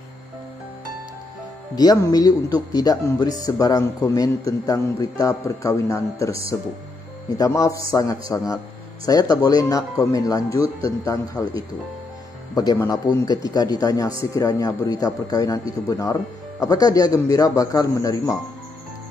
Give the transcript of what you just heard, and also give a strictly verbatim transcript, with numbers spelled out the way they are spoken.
Dia memilih untuk tidak memberi sebarang komen tentang berita perkahwinan tersebut. Minta maaf sangat-sangat, saya tak boleh nak komen lanjut tentang hal itu. Bagaimanapun, ketika ditanya sekiranya berita perkahwinan itu benar, apakah dia gembira bakal menerima?